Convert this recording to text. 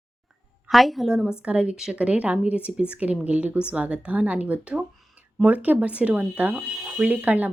Hi, hello, ನಮಸ್ಕಾರ ವೀಕ್ಷಕರೇ, ರಾಮಿ ರೆಸಿಪೀಸ್ಗೆ ನಿಮಗೆಲ್ರಿಗೂ ಸ್ವಾಗತ. ನಾನಿವತ್ತು ಮೊಳಕೆ ಬಡಿಸಿರುವಂಥ ಹುರುಳಿಕಾಳನ್ನ.